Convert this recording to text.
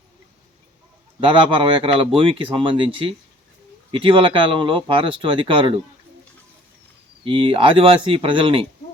దాదాపు 60 ఎకరాల భూమికి సంబంధించి ఇటీవల కాలంలో ఫారెస్ట్ అధికారులు ఈ ఆదివాసీ ప్రజల్ని